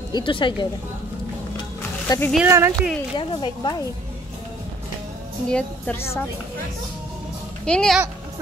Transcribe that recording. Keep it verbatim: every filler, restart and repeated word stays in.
Itu saja dah. Tapi bilang nanti jaga baik-baik. Dia tersap. Ini.